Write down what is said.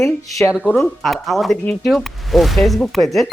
Share করুন আর আমাদের YouTube ও Facebook পেজে।